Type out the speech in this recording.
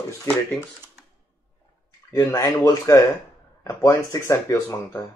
इसकी रेटिंग्स, ये 9 वोल्ट्स का है, 0.6 एम्पियर्स मांगता है।